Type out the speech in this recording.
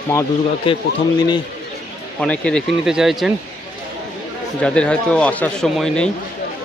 মা দুর্গাকে প্রথম দিনে অনেকে দেখে নিতে চাইছেন, যাদের হয়তো আসার সময় নেই।